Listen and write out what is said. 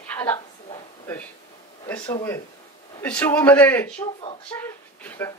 على قصة. إيش؟ إيش سويت؟ إيش سوى ملاي؟ شوف اقشع.